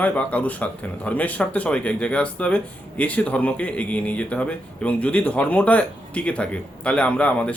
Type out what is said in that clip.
বা কারোর স্বার্থে নয়, ধর্মের স্বার্থে সবাইকে এক জায়গায় আসতে হবে, এসে ধর্মকে এগিয়ে নিয়ে যেতে হবে। এবং যদি ধর্মটা টিকে থাকে তাহলে আমরা আমাদের